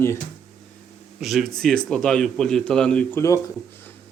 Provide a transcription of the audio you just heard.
Живці складаю в поліетиленовий кульок.